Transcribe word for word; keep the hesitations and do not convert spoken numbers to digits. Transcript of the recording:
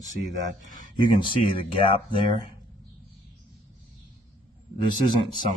See that? You can see the gap there. This isn't some